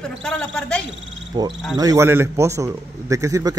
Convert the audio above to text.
Pero estar a la par de ellos. No, igual el esposo. ¿De qué sirve que